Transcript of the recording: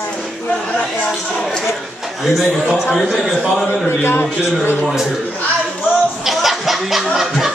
Are you making fun of it, or do you legitimately want to hear it? I love.